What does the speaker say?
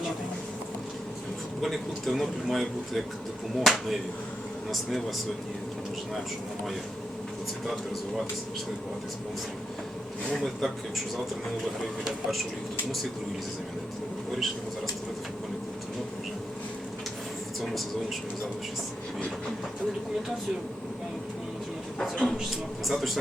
Футбольний клуб Тернопіль має бути як допомога Ниві. У нас Нива сьогодні, ми ж знаємо, що вона має процвітати, розвиватися, знайшли багатих спонсорів. Тому ми так, якщо завтра Нива виграє, вийде в першу лігу, то мусить в другій лізі замінити. Ми вирішили ми зараз створити футбольний клуб Тернопіль вже в цьому сезоні, що ми взяли участь в лігі. Але документацію ми повинні отримати 20 числа. 20 числа.